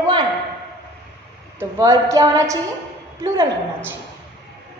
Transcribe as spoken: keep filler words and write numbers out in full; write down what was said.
One, तो verb क्या होना चाहिए? प्लूरल होना चाहिए।